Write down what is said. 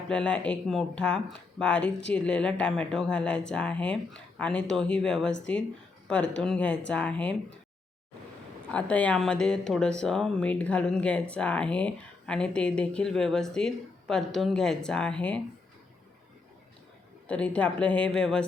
आपल्याला एक मोठा बारीक चिरलेला टॅमॅटो घालायचा आहे आणि तोही व्यवस्थित परतून घ्यायचा आहे. आता यामध्ये थोडंसं मीठ घालून घ्यायचं आहे आणि ते देखील व्यवस्थित परतून घ्यायचं आहे. तर इथे आपलं हे व्यवस्थित.